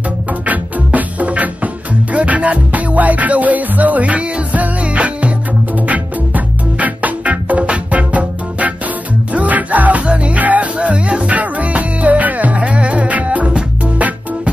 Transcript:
Could not be wiped away so easily. 2,000 years of history.